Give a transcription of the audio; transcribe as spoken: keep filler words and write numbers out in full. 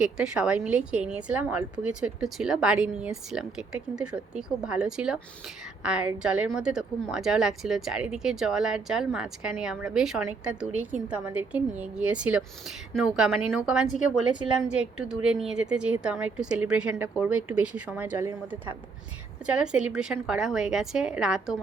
কেকটা সবাই মিলেই খেয়ে নিয়েছিলাম, অল্প কিছু একটু ছিল, বাড়ি নিয়ে এসেছিলাম। কেকটা কিন্তু সত্যিই খুব ভালো ছিল। আর জলের মধ্যে তো খুব মজাও লাগছিল, চারিদিকে জল আর জল, মাঝখানে আমরা বেশ অনেকটা দূরেই কিন্তু আমাদেরকে নিয়ে গিয়েছিল নৌকা, মানে নৌকা মাঝিকে বলেছিলাম যে একটু দূরে নিয়ে যেতে, যেহেতু আমরা একটু সেলিব্রেশনটা করবো, একটু বেশি সময় জলের মধ্যে থাকবো। তো চলো সেলিব্রেশন করা হয়ে গেছে, রাতও।